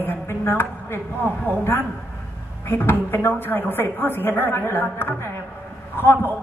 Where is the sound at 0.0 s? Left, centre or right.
Left.